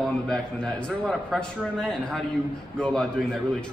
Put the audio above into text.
In the back of the net. Is there a lot of pressure in that, and how do you go about doing that, really?